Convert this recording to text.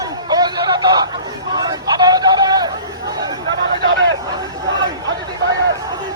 ওই নেতা আবার যাবে, যাবে, যাবে। আজিজি ভাইয়ের।